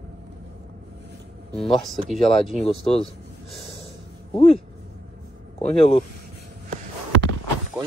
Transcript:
Nossa, que geladinho gostoso. Ui, congelou.